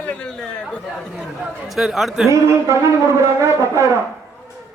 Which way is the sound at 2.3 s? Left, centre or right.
Right.